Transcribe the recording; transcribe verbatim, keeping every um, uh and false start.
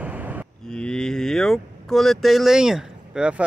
E eu coletei lenha para fazer.